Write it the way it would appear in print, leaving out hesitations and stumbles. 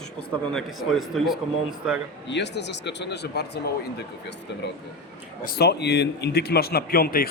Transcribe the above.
Postawione jakieś swoje stoisko, Monster. I jestem zaskoczony, że bardzo mało indyków jest w tym roku. Co? Indyki masz na piątej.